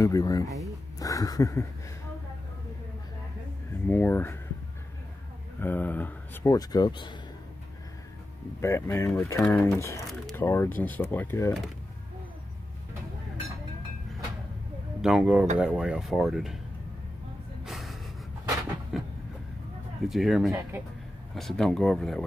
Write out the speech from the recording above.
Movie room. And more sports cups. Batman Returns cards and stuff like that. Don't go over that way, I farted. Did you hear me? Check it. I said don't go over that way.